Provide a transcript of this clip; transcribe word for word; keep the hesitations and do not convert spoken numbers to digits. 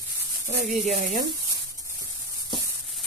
Проверяем.